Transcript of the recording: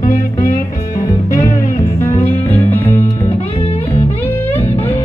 (no speech)